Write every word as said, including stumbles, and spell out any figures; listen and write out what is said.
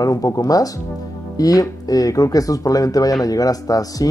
Un poco más. Y eh, creo que estos probablemente vayan a llegar hasta cinco.